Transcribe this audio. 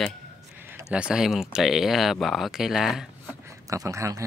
Đây là sau khi mình tỉa bỏ cái lá còn phần thân ha.